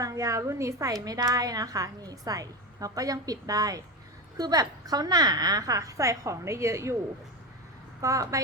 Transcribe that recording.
างยาวรุ่นนี้ใส่ไม่ได้นะคะ นี่ใส่แล้วก็ยังปิดได้ คือแบบเขาหนาค่ะ ใส่ของได้เยอะอยู่ ก็ใบ